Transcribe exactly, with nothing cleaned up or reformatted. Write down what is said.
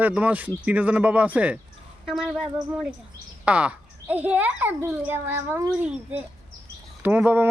তোমার তিনজনের বাবা আছে? আমার বাবা মরে গেছে। আহ, দুর্গা বাবা মরে গেছে। তোমার বাবা।